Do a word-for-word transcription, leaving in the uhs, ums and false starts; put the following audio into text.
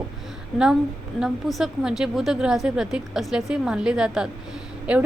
नम नपुंसक म्हणजे बुध ग्रहाचे प्रतीक असल्याचे मानले जातात. एवढे.